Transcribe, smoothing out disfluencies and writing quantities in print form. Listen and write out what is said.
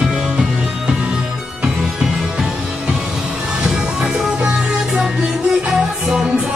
I throw my hands up in the air sometimes.